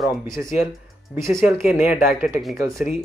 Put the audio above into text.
From BCCL के नए director technical Shri